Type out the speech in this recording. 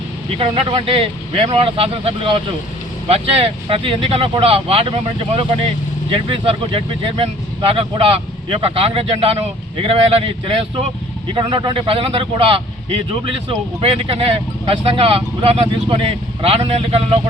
ఇక్కడ ఉన్నటువంటి వేములవాడ శాసనసభ్యులు కావచ్చు, వచ్చే ప్రతి ఎన్నికల్లో కూడా వార్డు మెంబర్ నుంచి మొదలుకొని జడ్పీ వరకు, జడ్పీ చైర్మన్ దాకా కూడా ఈ యొక్క కాంగ్రెస్ జెండాను ఎగురవేయాలని తెలియజేస్తూ, ఇక్కడ ఉన్నటువంటి ప్రజలందరూ కూడా ఈ జూబ్లీహిల్స్ ఉప ఎన్నికనే ఖచ్చితంగా ఉదాహరణ తీసుకొని రానున్న ఎన్నికలలో కూడా.